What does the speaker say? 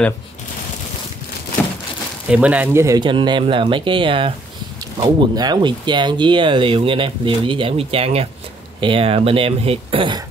Thì bữa nay em giới thiệu cho anh em là mấy cái mẫu quần áo ngụy trang với liều nha anh em, liều với giải ngụy trang nha. Thì bên em thì.